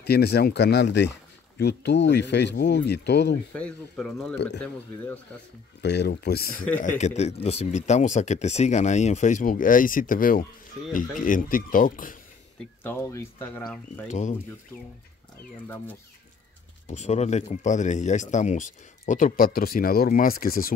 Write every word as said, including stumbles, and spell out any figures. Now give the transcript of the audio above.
Tienes ya un canal de YouTube y Facebook y todo. Y Facebook, pero no le metemos videos casi. Pero pues a que te, los invitamos a que te sigan ahí en Facebook. Ahí sí te veo. Sí, en y en TikTok. TikTok, Instagram, Facebook, todo. YouTube. Ahí andamos. Pues órale, compadre, ya estamos. Otro patrocinador más que se suma.